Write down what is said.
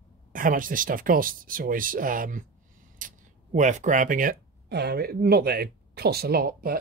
How much this stuff costs, it's always worth grabbing it. Not that it costs a lot, but